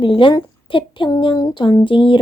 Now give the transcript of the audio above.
11년 태평양 전쟁이.